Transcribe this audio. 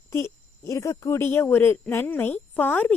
இருக்கக்கூடிய ஒரு நன்மை பார்வை.